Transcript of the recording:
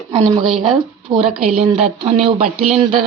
ನಾನು ನಿಮ್ಗೆ ಈಗ ಪೂರ ಕೈಲಿಂದ ಅಥವಾ ನೀವು ಬಟ್ಟೆಲಿಂದ.